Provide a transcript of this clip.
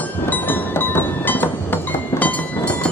(no speech)